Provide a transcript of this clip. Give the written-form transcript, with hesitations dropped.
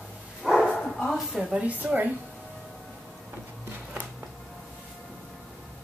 I'm off there, buddy. Sorry.